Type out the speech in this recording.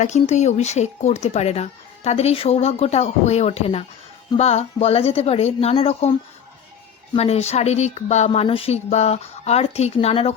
কিন্তু এই অভিষেক করতে পারে না, তাদের এই সৌভাগ্যটা হয়ে ওঠে না। বা বলা যেতে পারে নানা রকম মানে শারীরিক বা মানসিক বা আর্থিক নানা রকম।